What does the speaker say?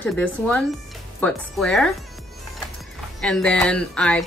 To this one, but square. And then I